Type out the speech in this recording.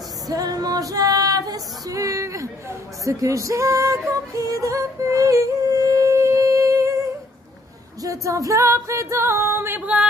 Seulement j'avais su ce que j'ai compris depuis. Je t'envelopperai dans mes bras.